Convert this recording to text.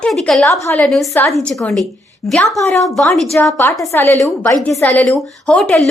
అత్యధిక లాభాలను సాధించుకోండి. వ్యాపార, వాణిజ్య, పాఠశాలలు, వైద్యశాలలు, హోటళ్లు.